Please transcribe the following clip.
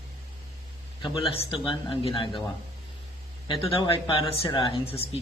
Kabulastugan ang ginagawa. Ito daw ay para sirain sa Speaker.